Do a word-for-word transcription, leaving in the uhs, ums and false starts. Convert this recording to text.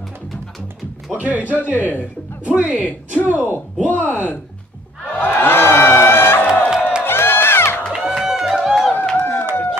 오케이, judges. Three, two, one.